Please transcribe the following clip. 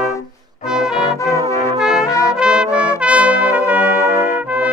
(no speech)